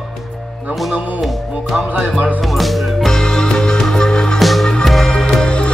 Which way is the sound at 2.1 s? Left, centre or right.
Right.